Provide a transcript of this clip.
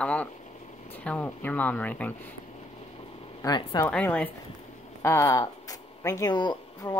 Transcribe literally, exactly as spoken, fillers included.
I won't tell your mom or anything. Alright, so anyways, uh, thank you for watching.